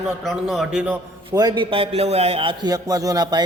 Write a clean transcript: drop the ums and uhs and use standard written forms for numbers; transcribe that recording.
3નો, 2.5નો કોઈ બી પાઇપ લેવો હોય, આ આખી એક્વાઝોન આ પાઇપ.